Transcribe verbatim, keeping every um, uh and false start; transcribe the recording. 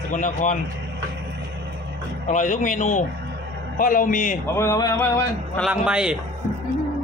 สกลนคร อร่อยทุกเมนู เพราะเรามี เอาไปเอาไปเอาไปเอาไป พลังใบ